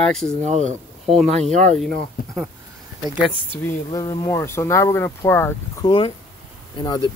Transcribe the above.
Taxes and all the whole 9 yard, you know, it gets to be a little bit more. So now we're gonna pour our coolant in our.